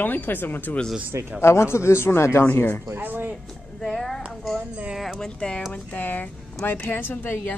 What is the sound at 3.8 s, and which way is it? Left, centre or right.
Speech, centre.